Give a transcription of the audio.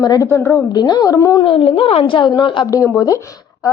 Ready பண்ணுறோம் அப்படின்னா ஒரு 3லேருந்து ஒரு 5வது நாள் அப்படிங்கும்போது.